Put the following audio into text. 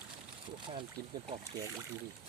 ผู้ห่านกินจนท้องแตกอีกที